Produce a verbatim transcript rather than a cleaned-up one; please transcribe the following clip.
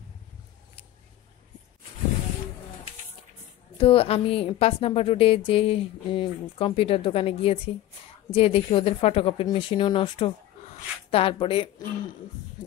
তো আমি পাঁচ নাম্বার রোডে যে কম্পিউটার দোকানে গিয়েছি, যে দেখি ওদের ফটোকপির মেশিনও নষ্ট। তারপরে।